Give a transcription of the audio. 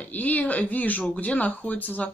И вижу, где находится